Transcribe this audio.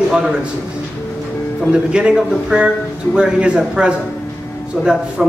Utterances, from the beginning of the prayer to where he is at present, so that from